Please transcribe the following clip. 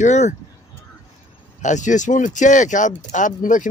Sure. I just want to check. I'm looking.